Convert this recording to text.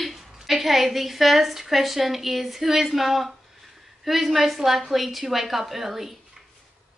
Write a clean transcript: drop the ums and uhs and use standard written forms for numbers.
Okay, the first question is, who is most likely to wake up early?